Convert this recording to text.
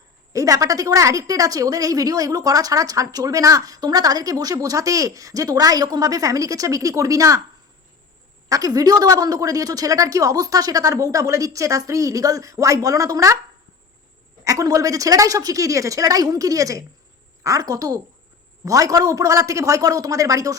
এই ব্যাপারটা থেকে ওরা অ্যাডিক্টেড আছে, ওদের এই ভিডিও এগুলো করা ছাড়া চলবে না। তোমরা তাদেরকে বসে বোঝাতে যে তোরা এরকমভাবে ফ্যামিলি কেচ্ছা বিক্রি করবি না। তাকে ভিডিও দেওয়া বন্ধ করে দিয়েছো। ছেলেটার কি অবস্থা সেটা তার বউটা বলে দিচ্ছে, তার স্ত্রী, লিগাল ওয়াইফ বলো না তোমরা। এখন বলবে যে ছেলেটাই সব শিখিয়ে দিয়েছে, ছেলেটাই হুমকি দিয়েছে। আর কত ভয় করো, ওপরওয়ালার থেকে ভয় করো। তোমাদের বাড়িতেও।